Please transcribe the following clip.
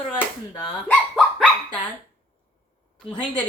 하겠습니다. 일단 동생들이.